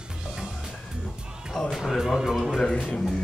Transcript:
Oh, whatever, I'll go with whatever.